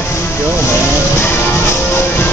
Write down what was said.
Here you go, man.